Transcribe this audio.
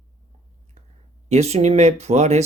예수님의 부활의